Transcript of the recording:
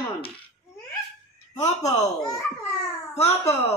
Purple. Purple.